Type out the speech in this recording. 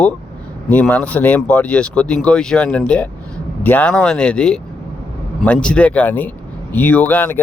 నీ మనసుని ఏం పాడు చేసుకోవద్దు. ఇంకో విషయం ఏంటంటే ధ్యానం అనేది మంచిదే, కానీ ఈ యుగానికి.